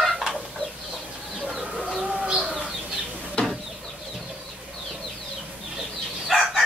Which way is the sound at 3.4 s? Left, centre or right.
Left.